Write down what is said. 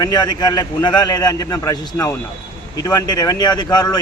Revenue అధికారులకు ఉన్నదా లేదా అని చెప్పి నేను ప్రశ్నిస్తూ ఉన్నా. ఇటువంటి రెవెన్యూ అధికారులు.